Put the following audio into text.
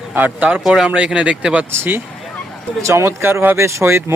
আর তারপরে আমরা এখানে দেখতে পাচ্ছি চমৎকারভাবে শহীদ।